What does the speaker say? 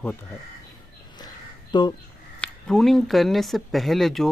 होता है। तो प्रूनिंग करने से पहले जो